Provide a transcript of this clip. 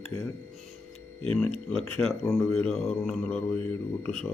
ఈమె 1,02,267 ఓట్లు.